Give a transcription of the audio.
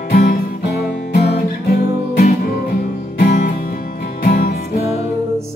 Apa maumu? Selalu.